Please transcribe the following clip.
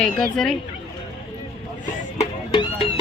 गजरे.